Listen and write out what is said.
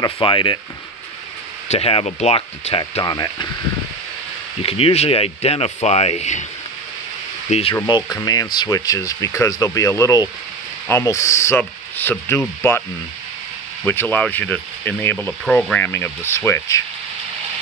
Modified it to have a block detect on it. You can usually identify these remote command switches because there'll be a little almost subdued button which allows you to enable the programming of the switch.